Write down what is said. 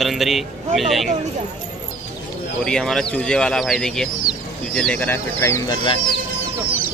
अंदर ही मिल जाएंगे। और ये हमारा चूजे वाला भाई देखिए, चूजे लेकर आया, फिर ट्राई में भर रहा है।